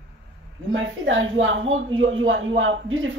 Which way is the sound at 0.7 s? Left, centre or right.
Right.